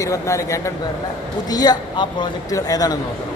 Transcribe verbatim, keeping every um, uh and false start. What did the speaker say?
ഇരുപത്തിനാല് കാന്റൺ ഫെയറിലെ പുതിയ ആ പ്രോജക്റ്റുകൾ ഏതാണെന്ന് നോക്കണം.